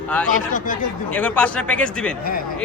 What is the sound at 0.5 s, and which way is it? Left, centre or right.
Speech, left.